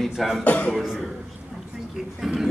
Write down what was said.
Anytime, the floor is yours. Thank you. Thank you.